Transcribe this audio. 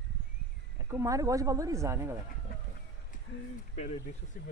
É que o Mário gosta de valorizar, né, galera? Pera aí, deixa eu segurar.